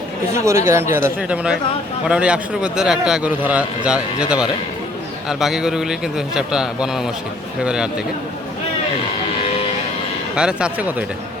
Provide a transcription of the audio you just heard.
কিছু গরু গ্যারান্টি হয় দর্শক, এটা মনে হয় মোটামুটি 100-র মধ্যে একটা গরু ধরা যেতে পারে, আর বাকি গরুগুলি কিন্তু হিসাবটা বানানো মুশকিল ব্যাপারে হাট থেকে। এই যে। বাইরে চাচ্ছে কত এটা?